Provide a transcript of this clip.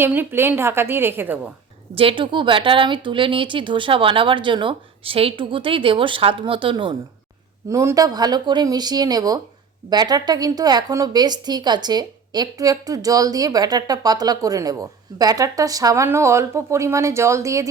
এমনি প্লেন ঢাকা দিয়ে রেখে দেবো। যেটুকু ব্যাটার আমি তুলে নিয়েছি ধোসা বানাবার জন্য, সেইটুকুতেই দেবো স্বাদ মতো নুন। নুনটা ভালো করে মিশিয়ে নেব। ব্যাটারটা কিন্তু এখনও বেশ ঠিক আছে, একটু একটু জল দিয়ে ব্যাটারটা পাতলা করে নেব। ব্যাটারটা সামান্য অল্প পরিমাণে জল দিয়ে।